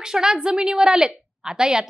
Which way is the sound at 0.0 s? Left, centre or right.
Centre.